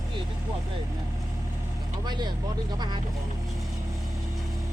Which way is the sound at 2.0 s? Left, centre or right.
Right.